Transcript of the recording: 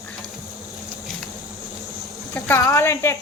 ఇంకా కావాలంటే.